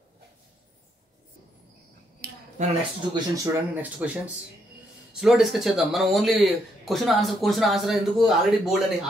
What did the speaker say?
మనం next two questions చూడండి. Next questions slow discuss చేద్దాం మనం. Only question answer question answer ఎందుకు, ఆల్రెడీ బోర్డ్ అని.